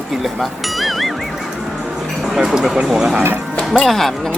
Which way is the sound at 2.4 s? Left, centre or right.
Centre.